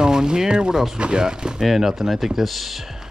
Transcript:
Going here, what else we got? Yeah, nothing. I think this